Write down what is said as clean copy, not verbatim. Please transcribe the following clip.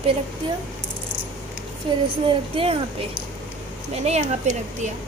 पे रख दिया, फिर इसने रख दिया यहाँ पे, मैंने यहाँ पे रख दिया।